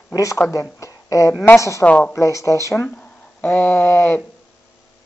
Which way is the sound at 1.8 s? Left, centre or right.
Centre.